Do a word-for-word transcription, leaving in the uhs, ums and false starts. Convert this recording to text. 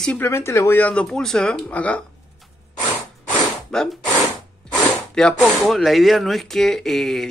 Simplemente le voy dando pulso, ¿ven? Acá. ¿Ven? De a poco, la idea no es que eh,